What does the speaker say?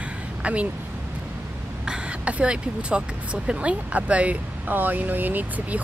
I mean, I feel like people talk flippantly about, oh, you know, you need to be